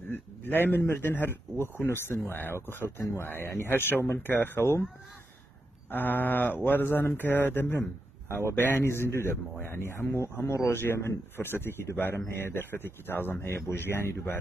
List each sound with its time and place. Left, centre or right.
0.0 s a man's voice: left
5.9 s a man's voice: left